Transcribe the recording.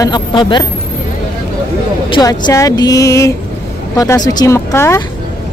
Oktober. Cuaca di kota suci Mekah.